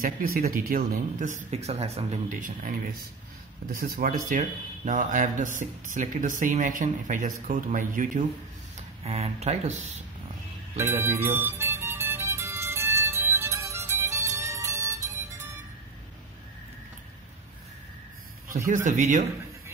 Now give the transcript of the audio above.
Exactly see the detailed name. This pixel has some limitation. Anyways, this is what is there. Now I have just selected the same action. If I just go to my YouTube and try to play the video. So here's the video.